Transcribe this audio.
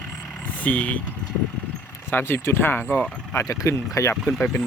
4 30.5 ก็อาจจะขึ้นขยับขึ้นไปเป็น